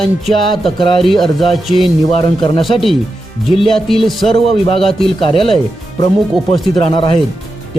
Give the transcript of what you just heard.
यांच्या तक्रारी अर्जाचे निवारण करण्यासाठी जिल्ह्यातील सर्व विभागातील कार्यालय प्रमुख उपस्थित राहणार आहेत.